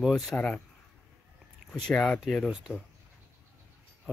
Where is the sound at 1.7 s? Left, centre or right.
Centre.